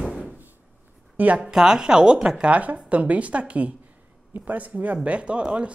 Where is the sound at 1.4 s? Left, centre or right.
Centre.